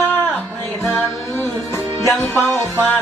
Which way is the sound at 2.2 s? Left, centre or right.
Left.